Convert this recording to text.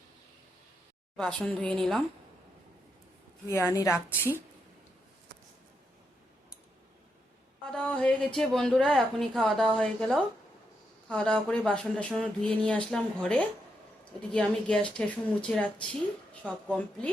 বাসন ধুয়ে নিলাম, ধুয়ে আনি রাখছি। খাওয়া দাওয়া হয়ে গেছে বন্ধুরা, এখনই খাওয়া দাওয়া হয়ে গেল। খাওয়া দাওয়া করে বাসন টাসন ধুয়ে নিয়ে আসলাম ঘরে। ওদিকে আমি গ্যাস ট্যাসও মুছে রাখছি, সব কমপ্লিট।